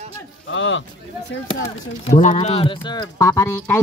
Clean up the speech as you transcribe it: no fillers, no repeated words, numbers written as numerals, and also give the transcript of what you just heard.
Oh. Bola na ni. Reserve. Papa ni kay.